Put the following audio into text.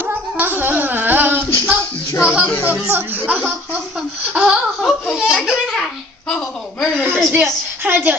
Ho, ho, ho. Merry Christmas. How do I do it?